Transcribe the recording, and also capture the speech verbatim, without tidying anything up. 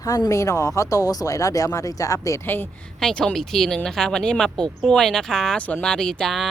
ท่านมีหน่อเขาโตสวยแล้วเดี๋ยวมารีจะอัปเดตให้ให้ชมอีกทีหนึ่งนะคะ วันนี้มาปลูกกล้วยนะคะ สวนมารีจ้า